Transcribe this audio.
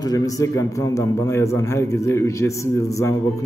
Hocam Instagram kanalından bana yazan herkese ücretsiz yıldızname bakımı.